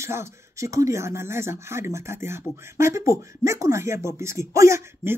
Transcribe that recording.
House, she come dey analyze am how the matter dey happen. My people, make una hear Bobrisky. Oh yeah, make.